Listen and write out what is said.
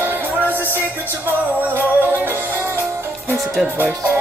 Who knows the secret tomorrow will hold? He has a good voice.